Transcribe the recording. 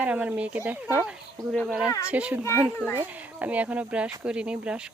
আমার মেয়েকে দেখো ঘুরে বেড়াচ্ছে সুন্দর করে। আমি এখনও ব্রাশ করিনি, ব্রাশ।